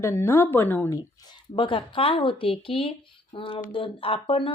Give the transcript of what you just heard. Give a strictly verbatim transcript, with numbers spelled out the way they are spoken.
न बनवणे. बघा, काय होते की आपण.